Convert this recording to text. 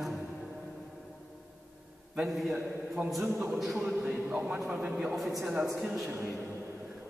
Wenn wir von Sünde und Schuld reden, auch manchmal, wenn wir offiziell als Kirche reden.